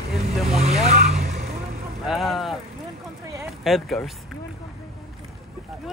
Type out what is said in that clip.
Endemoniada. Yo encontré Edgar's. Yo encontré Edgar's.